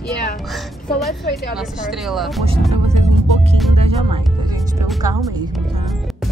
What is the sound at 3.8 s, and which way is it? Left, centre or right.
Music, centre.